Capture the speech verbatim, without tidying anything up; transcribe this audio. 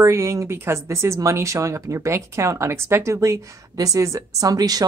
Worrying because this is money showing up in your bank account unexpectedly. This is somebody showing